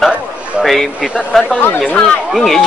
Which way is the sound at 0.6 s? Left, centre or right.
Centre.